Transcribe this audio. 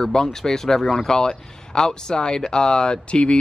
Or bunk space, whatever you want to call it. Outside TV